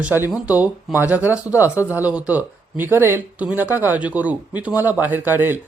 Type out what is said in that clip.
वृषाली म्हणतो, माझ्या घरात सुद्धा असंच झालं होतं, मी करेल, तुम्ही नका काळजी करू, मी तुम्हाला बाहेर काढेल.